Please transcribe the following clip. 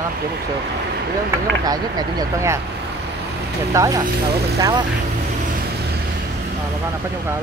5 triệu một sườn. Chỉ có một ngày nhất ngày chủ nhật thôi nha. Nhật tới nè, là bữa 16 á. Bà con nào có nhu cầu.